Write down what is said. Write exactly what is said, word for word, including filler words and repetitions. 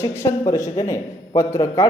शिक्षण परिषदेने पत्र काढून.